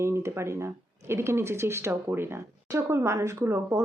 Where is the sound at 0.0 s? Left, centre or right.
Right.